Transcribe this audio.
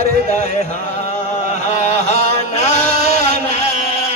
کردا ہاں، نانا۔